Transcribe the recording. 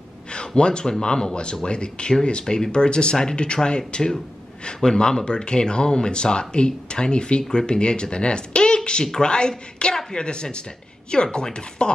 Once when Mama was away, the curious baby birds decided to try it too. When Mama Bird came home and saw 8 tiny feet gripping the edge of the nest, "Eek!" she cried. "Get up here this instant. You're going to fall."